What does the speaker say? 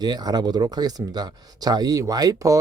알아보도록 하겠습니다. 자, 이 와이퍼.